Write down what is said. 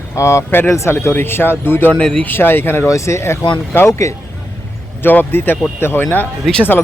Pedal চালিত রিক্সা, দুই ধরনের রিক্সা এখানে রয়েছে। এখন কাউকে জবাবদিহিতা করতে হয় না রিক্সা চালক।